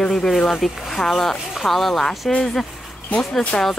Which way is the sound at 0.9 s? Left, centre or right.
Centre.